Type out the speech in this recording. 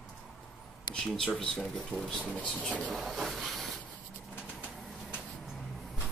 Machine surface is going to go towards the mixing chamber.